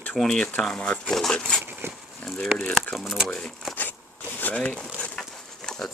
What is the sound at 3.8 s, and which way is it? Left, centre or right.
Zipper, left.